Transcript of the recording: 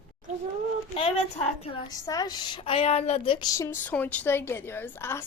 Evet arkadaşlar, ayarladık. Şimdi sonuçlara geliyoruz.